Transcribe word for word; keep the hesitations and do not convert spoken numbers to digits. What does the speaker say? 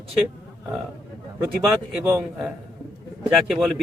হচ্ছে প্রতিবাদ এবং যাকে বলে।